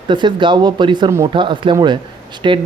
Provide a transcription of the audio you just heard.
तसेच गाव व परिसर मोठा असल्यामुळे स्टेट.